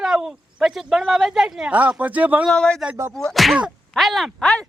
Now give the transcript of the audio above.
આવું પછી જ ભણવા વઈ જાય ને. હા, પછી ભણવા વઈ જાય બાપુ. હાલ આમ હાલ.